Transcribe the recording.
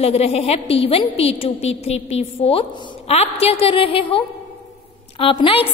लग रहे हैं P1, P2, P3, P4। आप क्या कर रहे हो, आप ना एक